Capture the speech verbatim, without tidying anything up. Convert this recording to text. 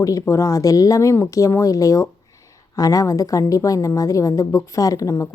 கூட்டிகிட்டு போகிறோம், அது எல்லாமே முக்கியமோ இல்லையோ, ஆனால் வந்து கண்டிப்பாக இந்த மாதிரி வந்து புக் ஃபேருக்கு நம்ம.